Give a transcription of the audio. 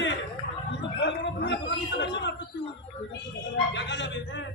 দেখা যাবে।